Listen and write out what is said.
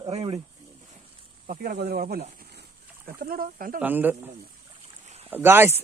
ഇറങ്ങി വിടി. പക്കി കിടക്കും, കുഴപ്പമില്ല. എത്ര? രണ്ട്. ഗായ്സ്.